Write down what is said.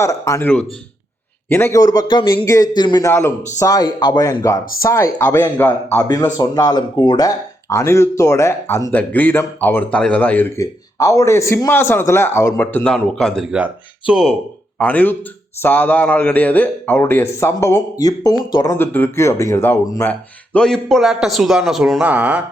அனிருத் இன்னைக்கு ஒரு பக்கம் எங்கே திரும்பினாலும் சாய் அபயங்கார் சாய் அபயங்கார் அப்படின்னு சொன்னாலும் கூட அனிருத்தோட அந்த கிரீடம் அவர் தலையில தான் இருக்கு. அவருடைய சிம்மாசனத்தில் அவர் மட்டும்தான் உட்கார்ந்திருக்கிறார். ஸோ அனிருத் சாதாரண ஆள் கிடையாது. அவருடைய சம்பவம் இப்பவும் தொடர்ந்துட்டு இருக்கு அப்படிங்கிறதா உண்மை. ஸோ இப்போ லேட்டஸ்ட் உதாரணம் சொல்லணும்னா,